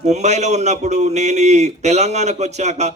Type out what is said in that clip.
ముంబైలో ఉన్నప్పుడు, నేను ఈ తెలంగాణకు వచ్చాక.